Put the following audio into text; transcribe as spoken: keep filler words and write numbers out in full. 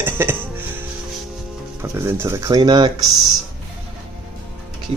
Put it into the Kleenex. Keep